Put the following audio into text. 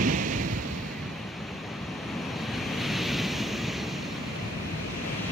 (no speech)